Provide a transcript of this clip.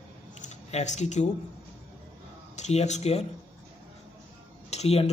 X की cube 3x square 3 under।